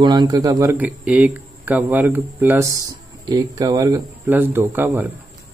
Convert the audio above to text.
गुणांक का वर्ग 1 का वर्ग प्लस 1 का वर्ग प्लस 2 का वर्ग।